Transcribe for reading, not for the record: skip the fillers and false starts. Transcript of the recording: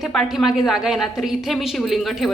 इथे पाठीमागे जागा आहे ना, तर इथे मी शिवलिंग ठेवत.